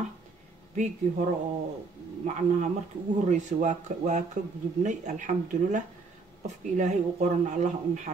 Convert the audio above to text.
Biigii hore oo macnaha markii ugu horreysay waa ka gudubnay, alxamdulilah. Qofka Ilaahay u qorana Allah u naxariisto.